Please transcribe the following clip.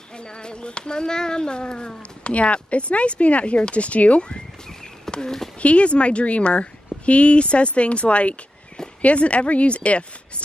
And I'm with my mama. Yeah, it's nice being out here with just you. He is my dreamer. He says things like, he doesn't ever use if.